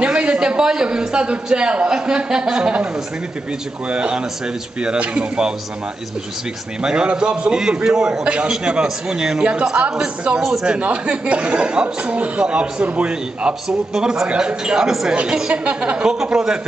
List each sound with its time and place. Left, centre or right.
0.0 s a man's voice: right
3.9 s speech: centre
6.8 s a man's voice: centre
9.4 s a man's voice: right
15.5 s a man's voice: right